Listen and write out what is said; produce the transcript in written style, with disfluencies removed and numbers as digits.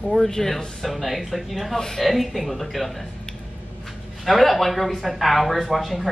Gorgeous. It looks so nice. Like, you know how anything would look good on this. Remember that one girl we spent hours watching her?